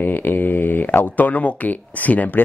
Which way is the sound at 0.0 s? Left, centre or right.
Left.